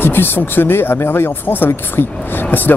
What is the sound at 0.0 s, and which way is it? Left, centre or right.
Speech, left.